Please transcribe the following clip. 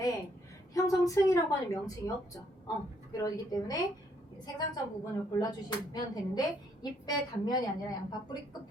형성층이라고 하는 명칭이 없죠. 그러기 때문에 생장점 부분을 골라주시면 되는데 잎의 단면이 아니라 양파 뿌리 끝.